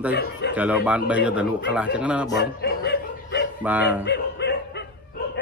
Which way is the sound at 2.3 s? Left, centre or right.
Left.